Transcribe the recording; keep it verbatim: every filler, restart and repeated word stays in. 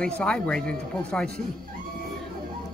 Sideways into full-size seat.